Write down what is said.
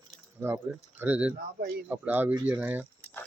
હવે આપણે ઘરે જઈને આપણે આ વિડીયોને અહીંયા.